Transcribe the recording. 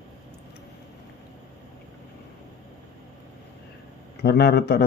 Karena retak.